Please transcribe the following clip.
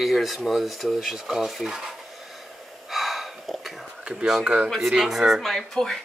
Here to smell this delicious coffee. Okay, look at Bianca eating her. My pork.